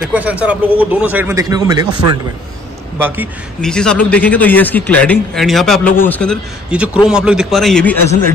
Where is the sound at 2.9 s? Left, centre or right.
Centre.